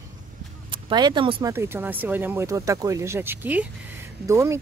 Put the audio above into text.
Поэтому, смотрите, у нас сегодня будет вот такой лежачки, домик.